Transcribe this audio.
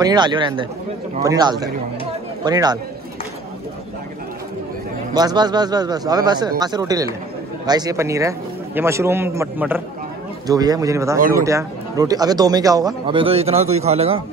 पनीर डालियो रहने दे, पनीर डालते हैं, पनीर डाल। बस बस बस बस बस, अबे बस वहाँ से रोटी ले ले। गाइस ये पनीर है, ये मशरूम मटर जो भी है मुझे नहीं पता। ये रोटियाँ, रोटी अबे दो में क्या होगा? अबे तो इतना तो ही खा लेगा।